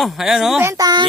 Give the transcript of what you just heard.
Ayan oh. 50.